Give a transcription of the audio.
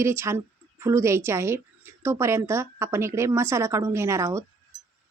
जिरे छान फुलू द्यायचे आहे. तोपर्यंत आपण इकडे मसाला काढून घेणार आहोत.